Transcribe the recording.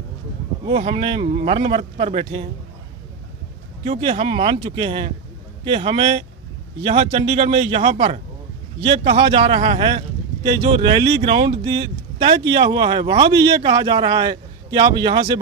वो हमने मरण व्रत पर बैठे हैं, क्योंकि हम मान चुके हैं कि हमें यहाँ चंडीगढ़ में यहाँ पर ये कहा जा रहा है कि जो रैली ग्राउंड तय किया हुआ है, वहाँ भी ये कहा जा रहा है कि आप यहाँ से।